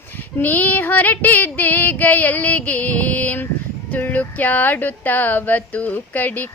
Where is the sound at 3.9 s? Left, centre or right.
Left.